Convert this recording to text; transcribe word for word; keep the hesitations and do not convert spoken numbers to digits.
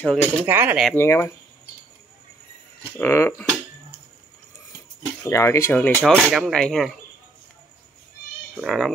Sườn này cũng khá là đẹp nha các bác. Ừ. Rồi cái sườn này số chỉ đóng đây ha. Rồi, đóng.